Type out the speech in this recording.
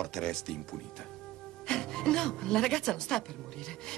Morte resti impunita. No, la ragazza non sta per morire.